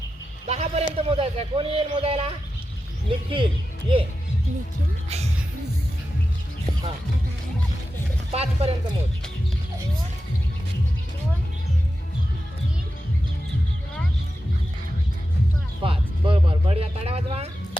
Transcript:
10 पर्यंत मोजायचं आहे. कोणी येईल मोजायला? निखिल ये. हा, 5 पर्यंत मोज. 5, बरोबर. बढिया, टाळ्या वाजवा.